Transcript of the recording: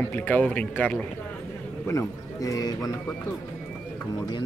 Complicado brincarlo. Bueno, Guanajuato, como bien